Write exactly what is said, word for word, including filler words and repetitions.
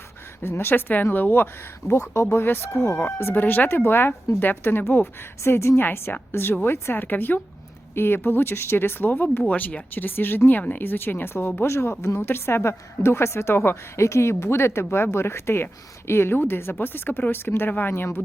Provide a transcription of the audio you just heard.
Нашествие Н Л О, Бог обов'язково збереже тебе, де б ти не був. Соединяйся з живою церков'ю і получишь через Слово Божье, через ежедневное изучение Слова Божого внутрь себе Духа Святого, який буде тебе берегти. І люди з апостольсько-пророческим даруванням будуть.